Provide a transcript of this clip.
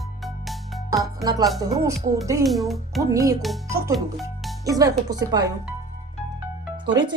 Накласти грушку, диню, клубніку, що хто любить. І зверху посипаю корицею.